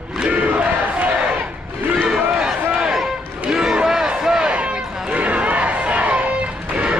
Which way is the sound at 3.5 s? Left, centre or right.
Centre.